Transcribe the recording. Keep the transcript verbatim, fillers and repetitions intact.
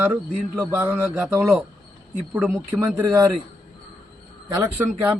దీంట్లో భాగంగా గతంలో ఇప్పుడు ముఖ్యమంత్రి గారి ఎలక్షన్ క్యాంప్.